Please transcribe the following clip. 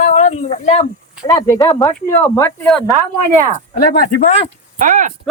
વાળા ભેગા મત લ્યો, મત લ્યો, ના માન્યા. અલે ભાથીભા. હા.